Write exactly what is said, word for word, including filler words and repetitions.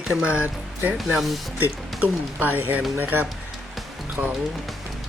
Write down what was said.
จะมาแนะนำติดตุ้มปลายแฮนด์นะครับ ของ